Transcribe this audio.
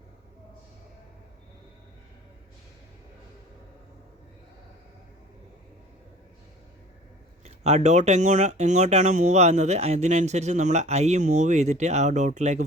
ആ dot എങ്ങോട്ടാണോ move ആകുന്നത് അതിനനുസരിച്ച് നമ്മൾ I move ചെയ്തിട്ട് ആ ഡോട്ടിലേക്ക്.